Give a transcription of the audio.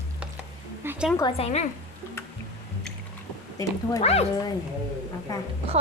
มาจังขอใส่มั่ง เต็มถ้วยเลยเอาค่ะ